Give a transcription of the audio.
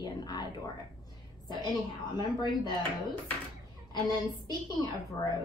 And I adore it. So anyhow, I'm gonna bring those. And then speaking of